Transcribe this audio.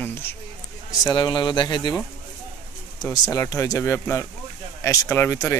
সুন্দর। স্যালাডগুলো দেখাই দিব। তো স্যালাড হয়ে যাবে আপনার অ্যাশ কালার ভিতরে।